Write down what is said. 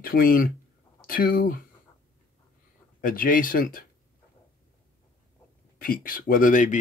Between two adjacent peaks, whether they be